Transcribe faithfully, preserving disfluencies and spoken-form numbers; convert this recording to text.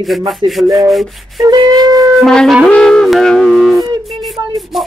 A massive hello. Hello! Molly Moo Moo. Millie Molly.